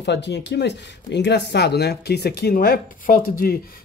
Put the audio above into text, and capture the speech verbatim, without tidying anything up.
Almofadinha aqui, mas é engraçado, né? Porque isso aqui não é falta de,